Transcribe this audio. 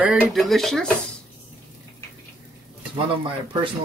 Very delicious. It's one of my personal